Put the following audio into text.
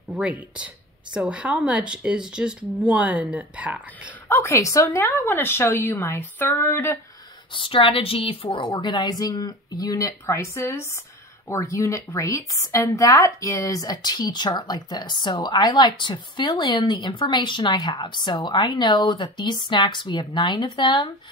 rate. So how much is just one pack? Okay, so now I want to show you my third strategy for organizing unit prices or unit rates, and that is a T-chart like this. So I like to fill in the information I have. So I know that these snacks, we have 9 of them.